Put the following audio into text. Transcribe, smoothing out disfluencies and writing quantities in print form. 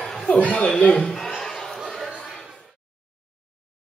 Oh, hallelujah.